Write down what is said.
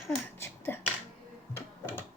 Heh, çıktı.